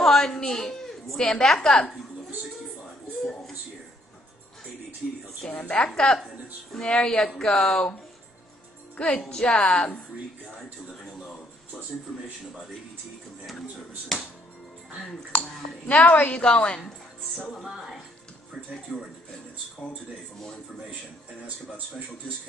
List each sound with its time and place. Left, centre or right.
0.0 s a woman's voice: centre
3.2 s a sound: centre
5.5 s a woman's voice: left
5.9 s speech: centre
8.9 s a woman's voice: left
10.9 s a sound: centre
14.1 s speech: centre
15.9 s a woman's voice: left
17.6 s speech: centre
18.7 s speech: centre